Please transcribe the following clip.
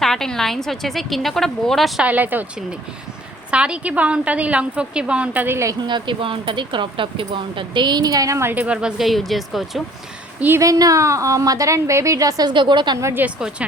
Satin lines వచ్చేసి కింద కూడా బోర్డర్ స్టైల్ అయితే వచ్చింది. శారీకి బాగుంటుంది, లాంగ్ ఫ్రాక్కి బాగుంటుంది, లెహంగాకి బాగుంటుంది, క్రాప్ టాప్కి బాగుంటుంది. దేనికైనా మల్టీపర్పస్గా యూజ్ చేసుకోవచ్చు. Even mother and baby డ్రెస్సెస్గా కూడా కన్వర్ట్ చేసుకోవచ్చు.